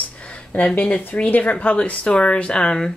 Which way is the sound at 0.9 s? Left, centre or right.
Centre.